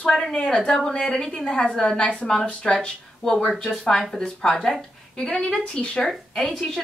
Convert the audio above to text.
Sweater knit, a double knit, anything that has a nice amount of stretch will work just fine for this project. You're gonna need a t-shirt, any t-shirt.